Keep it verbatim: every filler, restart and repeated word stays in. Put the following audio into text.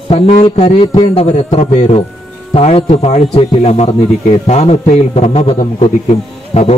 തന്നാൽ കരേറ്റേണ്ടവരെത്ര പേരോ താഴത്ത് പാഴ്ചേറ്റിൽ അമർന്നിരിക്കെ താനൊറ്റയിൽ ബ്രഹ്മപദം കൊതിക്കും തപോ.